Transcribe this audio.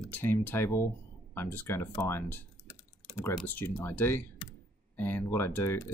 The team table, I'm just going to find, I'll grab the student ID, and what I do